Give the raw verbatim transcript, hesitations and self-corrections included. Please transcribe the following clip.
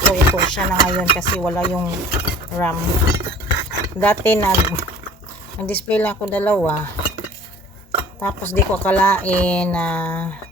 So ito siya na ngayon kasi wala yung RAM. Dati nag nag-display lang ako dalawa. Tapos di ko akalain na.